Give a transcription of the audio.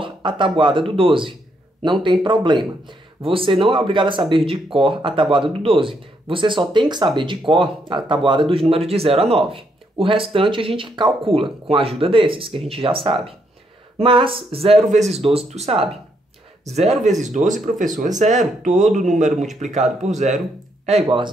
a tabuada do 12. Não tem problema. Você não é obrigado a saber de cor a tabuada do 12. Você só tem que saber de cor a tabuada dos números de 0 a 9. O restante a gente calcula com a ajuda desses, que a gente já sabe. Mas 0 vezes 12 tu sabe. 0 vezes 12, professor, é 0. Todo número multiplicado por 0 é igual a 0.